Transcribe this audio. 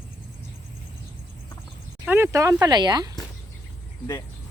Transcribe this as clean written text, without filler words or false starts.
Ano to? Ampalaya? Hindi.